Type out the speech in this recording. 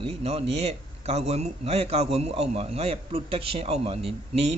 လေနော်နင်ရဲ့ကာကွယ်မှုငါရဲ့ကာကွယ်မှုအောက်မှာငါရဲ့ protection အောက်မှာနေနေ။